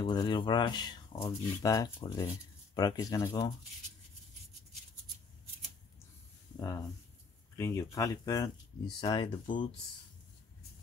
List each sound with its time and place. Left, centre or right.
0.0 s speech: centre
6.5 s speech: centre